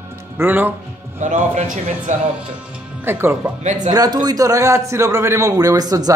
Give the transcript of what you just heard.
Bruno? Ma no, Franci, mezzanotte. Eccolo qua. Mezzanotte. Gratuito ragazzi, lo proveremo pure questo zaino.